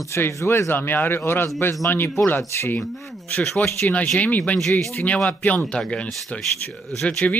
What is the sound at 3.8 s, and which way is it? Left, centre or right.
Speech, left.